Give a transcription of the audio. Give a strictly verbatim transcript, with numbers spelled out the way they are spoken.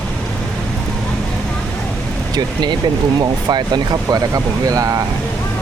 จุดนี้เป็นอุโมงค์ไฟตอนนี้เขาเปิดนะครับผมเวลา